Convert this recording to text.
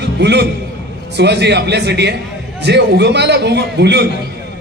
भुलून, सुहासजी आपल्यासाठी आहे, जे उगमाला भुलून.